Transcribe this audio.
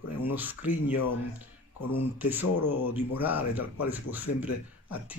È uno scrigno con un tesoro di morale dal quale si può sempre attingere.